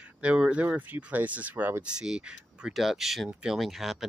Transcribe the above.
There were a few places where I would see production filming happen.